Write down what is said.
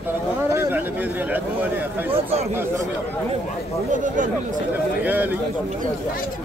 قريب على 100 ريال عند مواليها خايسة 1900 غالي.